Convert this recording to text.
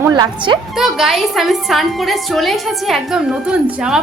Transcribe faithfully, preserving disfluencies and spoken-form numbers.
কেমন লাগছে। তো গাইস, আমি স্নান করে চলে এসেছি একদম নতুন জামা।